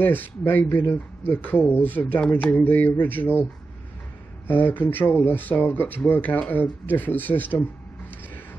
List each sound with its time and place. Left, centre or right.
0.0 s speech: left
4.5 s speech: left